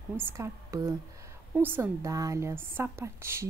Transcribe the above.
Com escarpão, com sandália, sapatilha.